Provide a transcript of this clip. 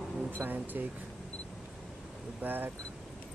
We'll try and take the back.